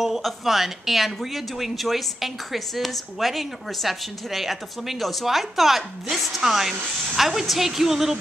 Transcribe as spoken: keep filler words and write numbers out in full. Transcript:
Of fun, and we are doing Joyce and Chris's wedding reception today at the Flamingo. So I thought this time I would take you a little